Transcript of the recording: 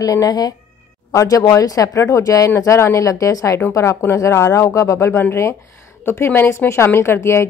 लेना है। और जब ऑयल सेपरेट हो जाए, नज़र आने लग जाए, साइडों पर आपको नज़र आ रहा होगा बबल बन रहे हैं, तो फिर मैंने इसमें शामिल कर दिया है।